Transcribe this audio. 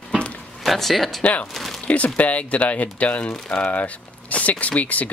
That's it. Now, here's a bag that I had done 6 weeks ago.